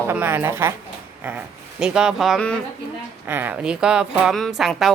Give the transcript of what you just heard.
เข้ามานะคะ นี่ก็พร้อม วันนี้ก็พร้อมสั่งเตา